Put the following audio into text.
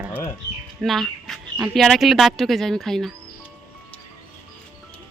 না, আমি পেয়ারা খেলে দাঁত টুকে যায়, আমি খাই না।